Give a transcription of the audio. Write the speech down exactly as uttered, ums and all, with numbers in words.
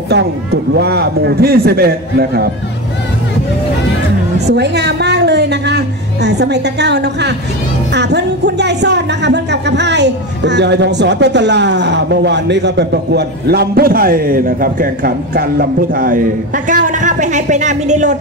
ต้องกุดว่าหมู่ที่ สิบเอ็ด นะครับ สวยงามมากเลยนะคะสมัยตะเก้าเนาะค่ะ เพิ่นคุณยายซ่อนนะคะเพิ่นกับกระไพ คุณยายทองสอนพัตลาเมื่อวานนี้ก็ไปประกวดลำผู้ไทยนะครับแข่งขันการลำผู้ไทย ตะเก้านะคะไปให้ไปนามินิรถ